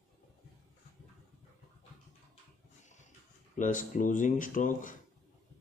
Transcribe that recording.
Plus closing stock.